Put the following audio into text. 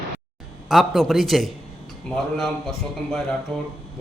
આપનો પરિચય? મારું નામ પરસોત્તમભાઈ રાઠોડ.